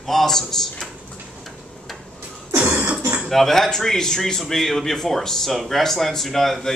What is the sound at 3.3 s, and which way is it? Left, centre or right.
Speech, centre.